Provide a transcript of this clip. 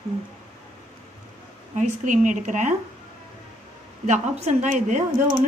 Ice cream எடுக்கிறேன். இது option தான் இது. அது ஒன்றும்.